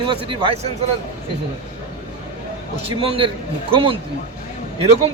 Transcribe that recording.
ইউনিভার্সিটির vice chancellor এসে পশ্চিমবঙ্গের মুখ্যমন্ত্রী এরকম।